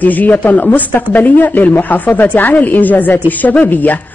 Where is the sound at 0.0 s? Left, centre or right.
Left.